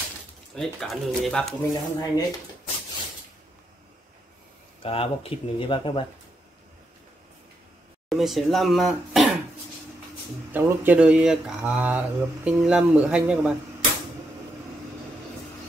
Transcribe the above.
Đấy, cá nướng giấy bạc của mình đã hoàn thành đấy. Cá bọc thịt nướng giấy bạc các bạn. Mình sẽ làm trong lúc chờ đợi cá ướp mình làm mỡ hành nha các bạn.